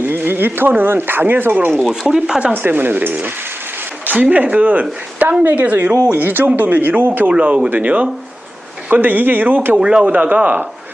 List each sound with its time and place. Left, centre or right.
0.3 s speech: right
2.1 s speech: centre
2.5 s speech: right
6.1 s speech: right
7.3 s speech: right
7.7 s speech: right
9.7 s speech: centre
10.1 s speech: right